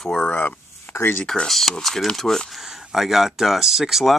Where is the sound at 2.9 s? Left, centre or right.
Centre.